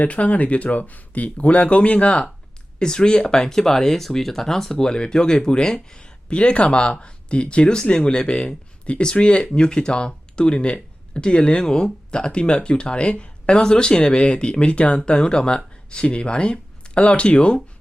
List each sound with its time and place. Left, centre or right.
0.0 s speech: left